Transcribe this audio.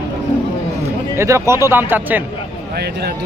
এদের কত দাম চাচ্ছেন?